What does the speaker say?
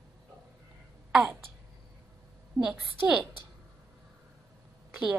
Add. Next state. Clear.